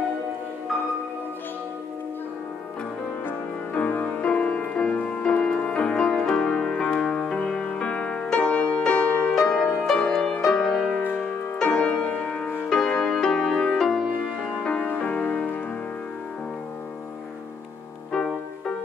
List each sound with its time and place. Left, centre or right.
3.3 s music: left
4.5 s music: centre